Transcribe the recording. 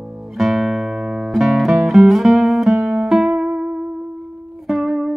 (no speech)